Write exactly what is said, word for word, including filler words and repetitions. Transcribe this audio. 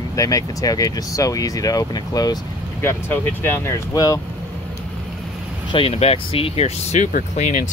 They make the tailgate just so easy to open and close. You've got a tow hitch down there as well. Show you in the back seat here, super clean interior.